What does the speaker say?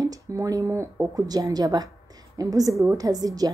Mulimu okujjanjaba embuzi. Buli wotazijja.